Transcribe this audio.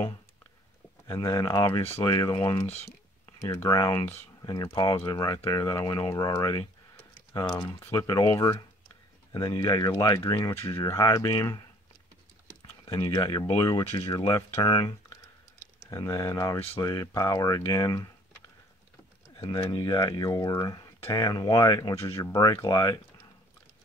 And then obviously the ones, your grounds and your positive right there that I went over already. Flip it over, and then you got your light green, which is your high beam. Then you got your blue, which is your left turn. And then obviously power again. And then you got your tan white, which is your brake light.